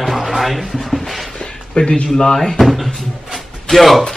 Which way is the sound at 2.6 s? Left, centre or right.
Centre.